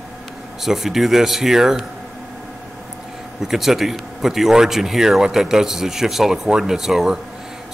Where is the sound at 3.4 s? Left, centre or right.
Centre.